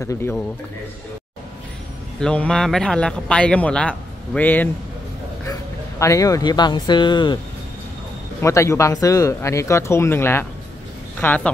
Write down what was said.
สตูดิโอ ลงมาไม่ทันแล้วเขาไปกันหมดละเวน อันนี้อยู่ที่บางซื่อ มัวแต่อยู่บางซื่ออันนี้ก็ทุ่มหนึ่งแล้ว คลาส